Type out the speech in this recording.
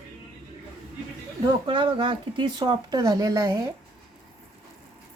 ढोकळा बघा किती सॉफ्ट झालेला आहे.